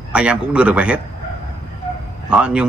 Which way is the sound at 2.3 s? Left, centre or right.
Centre.